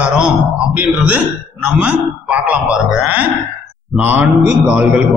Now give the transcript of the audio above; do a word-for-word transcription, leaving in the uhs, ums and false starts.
அப்படின்றது நம்ம பார்க்கலாம் பாருங்க. நான்கு கால்கள்.